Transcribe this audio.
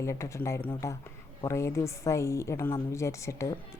ഇട്ടിട്ടുണ്ടായിരുന്നു കേട്ടോ. കുറേ ദിവസമായി ഇടണമെന്ന് വിചാരിച്ചിട്ട്.